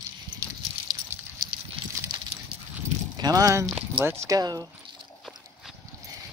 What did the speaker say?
Come on, let's go.